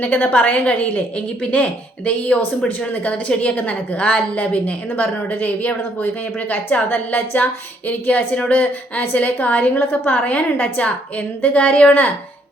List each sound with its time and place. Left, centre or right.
0.0 s a woman's voice: left